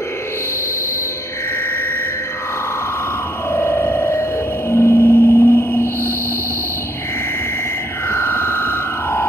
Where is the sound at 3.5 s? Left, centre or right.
Left.